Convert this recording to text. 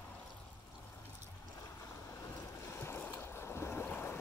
(no speech)